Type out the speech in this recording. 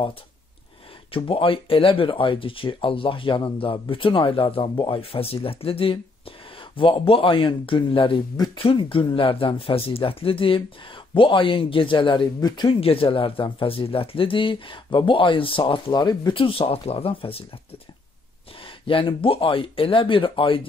Ki bu ay elə bir aydır ki, Allah yanında bütün aylardan bu ay fəzilətlidir və bu ayın günləri bütün günlərdən fəzilətlidir. Bu ayın gecələri bütün gecələrdən fəzilətlidir və bu ayın saatları bütün saatlardan fəzilətlidir. Yəni bu ay elə bir aydır.